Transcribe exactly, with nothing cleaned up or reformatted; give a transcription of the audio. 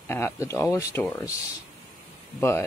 at the dollar stores, but